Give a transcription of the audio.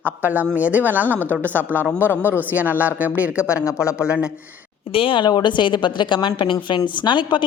அப்பளம் எது வேணாலும் நம்ம தொட்டு சாப்பிட்லாம். ரொம்ப ரொம்ப ருசியாக நல்லாயிருக்கும். எப்படி இருக்குது பாருங்கள் பொல பொலன்னு. இதே அளவோடு செய்து பார்த்துட்டு கமெண்ட் பண்ணுங்கள் ஃப்ரெண்ட்ஸ். நாளைக்கு பார்க்கலாம்.